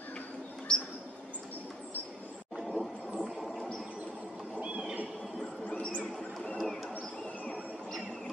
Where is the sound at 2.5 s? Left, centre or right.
Centre.